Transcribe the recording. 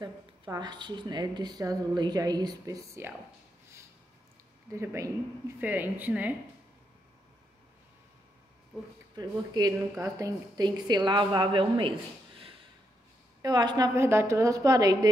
Essa parte, né, desse azulejo aí especial. Deixa bem diferente, né? Porque no caso tem que ser lavável mesmo. Eu acho, na verdade, todas as paredes.